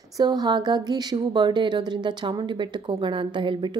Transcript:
So ಹಾಗಾಗಿ Shivu birthday ಇರೋದ್ರಿಂದ ಚಾಮುಂಡಿ ಬೆಟ್ಟಕ್ಕೆ ಹೋಗೋಣ ಅಂತ ಹೇಳಿಬಿಟ್ಟು.